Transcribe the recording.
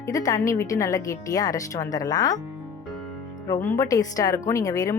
இது தண்ணி விட்டு நல்லா கெட்டியாக அரைச்சிட்டு வந்துடலாம். ரொம்ப டேஸ்ட்டாக இருக்கும். நீங்கள் வெறும்